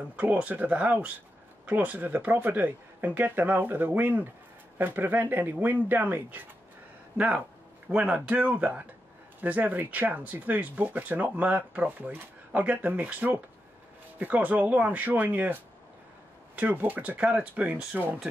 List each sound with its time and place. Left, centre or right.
0.1 s speech: right
7.2 s speech: right